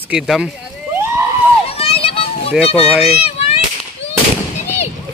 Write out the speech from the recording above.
इसकी दम देखो भाई।